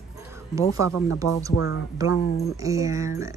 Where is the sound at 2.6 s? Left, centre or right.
Centre.